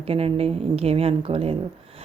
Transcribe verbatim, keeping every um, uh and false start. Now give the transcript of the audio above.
ఓకేనండి, ఇంకేమీ అనుకోలేదు.